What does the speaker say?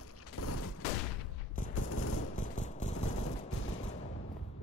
(no speech)